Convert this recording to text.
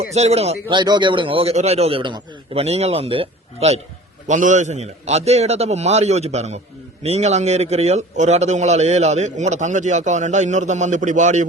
சரி விடுங்க, right okay விடுங்க, okay right okay விடுங்க. இப்ப நீங்கள் வந்து ரைட் வந்து உதவி செஞ்சீங்க, அதே இடத்த இப்ப மாறி யோசிச்சு பாருங்க. நீங்கள் அங்க இருக்கிறீர்கள், ஒரு இடத்துக்கு உங்களால இயலாது, உங்களோட தங்கச்சி அக்கா வேண்டா இன்னொருத்தன் வந்து இப்படி பாடி.